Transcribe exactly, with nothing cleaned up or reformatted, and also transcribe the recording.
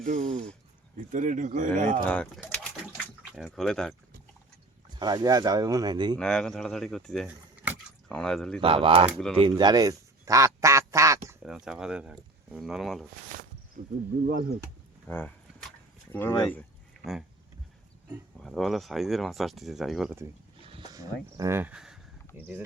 ভিতরে ঢুকো। এরমই থাক, এখন খোলে থাক। ছাড়া দেওয়া যাবে মনে হয় দেখি। না, এখন ছাড়াছাড়ি করতে যায়, কামড়ায় ধরলি তো বাবা, পাইপগুলো নষ্ট। ডেঞ্জারেস। থাক থাক থাক। এরকম চাপা দিয়ে থাক, নর্মাল হোক। দুর্বল হোক। হ্যাঁ, ঠিক ভাই। আছে। হ্যাঁ, ভালো ভালো সাইজের মাছ আসতেছে, যাই বলো তুমি। ভাই। হ্যাঁ। এটা।